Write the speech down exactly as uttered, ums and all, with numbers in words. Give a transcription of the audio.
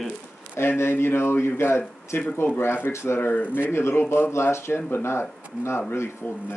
And then, you know, you've got typical graphics that are maybe a little above last gen, but not, not really full.